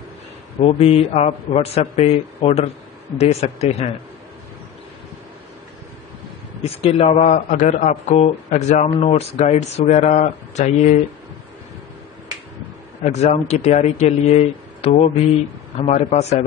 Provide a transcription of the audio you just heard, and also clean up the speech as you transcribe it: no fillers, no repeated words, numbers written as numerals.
वो भी आप व्हाट्सएप पे ऑर्डर दे सकते हैं। इसके अलावा अगर आपको exam notes, guides वगैरह चाहिए एग्ज़ाम की तैयारी के लिए, तो वो भी हमारे पास।